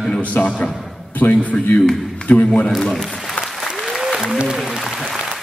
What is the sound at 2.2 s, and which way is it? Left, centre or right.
Speech, left.